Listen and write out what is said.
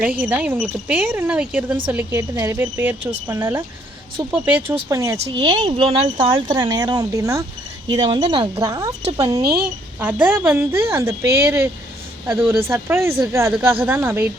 அழகி தான். இவங்களுக்கு பேர் என்ன வைக்கிறதுன்னு சொல்லி கேட்டு நிறைய பேர் பேர் சூஸ் பண்ணல. சூப்பர் பேர் சூஸ் பண்ணியாச்சு. ஏன் இவ்வளோ நாள் தாழ்த்துற நேரம் அப்படின்னா, இதை வந்து நான் கிராஃப்ட் பண்ணி அதை வந்து அந்த பேர் அது ஒரு சர்ப்ரைஸ் இருக்குது, அதுக்காக தான் நான் வெயிட்.